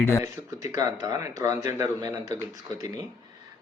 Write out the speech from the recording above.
ನನ್ನ ಹೆಸರು ಕೃತಿಕಾ ಅಂತ. ನಾನು ಟ್ರಾನ್ಸ್ಜೆಂಡರ್ ವುಮೆನ್ ಅಂತ ಗುರುತಿಸ್ಕೋತೀನಿ.